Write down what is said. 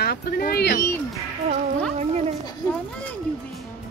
40,000. അങ്ങനെ. 14,000 രൂപ.